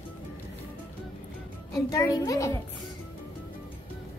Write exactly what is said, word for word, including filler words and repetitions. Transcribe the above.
In thirty minutes.